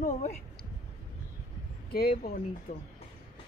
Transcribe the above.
Nubes. Qué bonito.